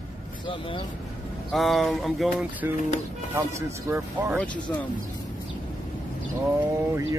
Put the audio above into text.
What's up, man? I'm going to Tompkins Square Park. Watch something. Oh, here.